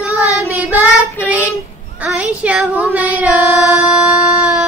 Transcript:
Abi Bakrin, Aisyah Humairah.